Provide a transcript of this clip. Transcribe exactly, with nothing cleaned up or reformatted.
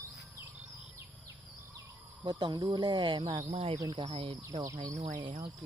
บ่ต้องดูแลมากมายเพิ่นก็ให้ดอกให้หน่วยให้เฮากิน.